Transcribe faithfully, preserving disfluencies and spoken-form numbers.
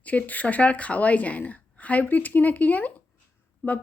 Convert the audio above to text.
সে শশা আর খাওয়াই যায় না। হাইব্রিড কিনা কী জানি বা।